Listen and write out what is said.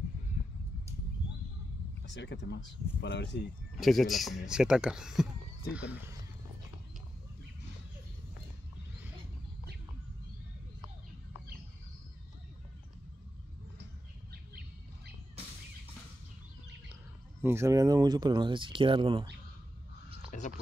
Acércate más para ver si Sí, ataca. Sí, también. Me está mirando mucho, pero no sé si quiere algo o no. Esa.